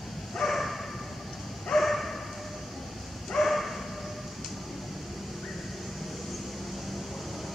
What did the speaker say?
(no speech)